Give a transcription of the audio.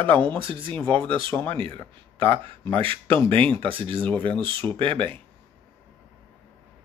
Cada uma se desenvolve da sua maneira, tá? Mas também está se desenvolvendo super bem.